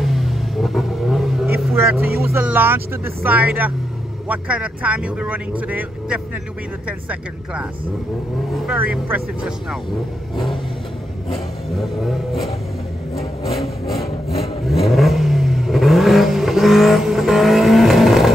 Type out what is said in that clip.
If we are to use the launch to decide what kind of time he'll be running today, definitely be in the 10-second class. Very impressive just now.